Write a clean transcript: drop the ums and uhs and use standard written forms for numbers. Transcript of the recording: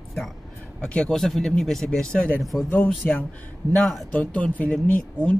Tak. Okay, aku rasa filem ni biasa-biasa dan for those yang nak tonton filem ni.